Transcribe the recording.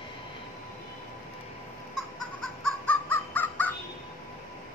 (no speech)